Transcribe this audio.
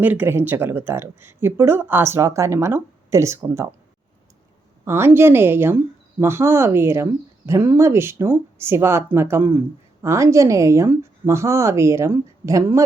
మీరు గ్రహించగలుగుతారు. ఇప్పుడు ఆ శ్లోకాన్ని మనం తెలుసుకుందాం. ఆంజనేయం మహావీరం బ్రహ్మ విష్ణు శివాత్మకం. ఆంజనేయం మహావీరం బ్రహ్మ.